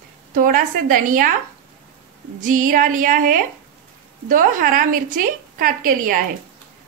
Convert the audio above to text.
थोड़ा सा धनिया, जीरा लिया है, 2 हरा मिर्ची काट के लिया है।